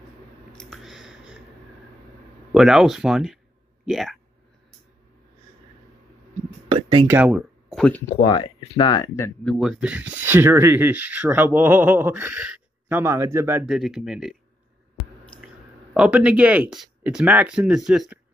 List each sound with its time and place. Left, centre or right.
0.5 s a sound: centre
2.5 s speech: centre
6.7 s speech: centre
7.2 s speech: centre
8.2 s speech: left; by 14.3 s centre
15.4 s speech: centre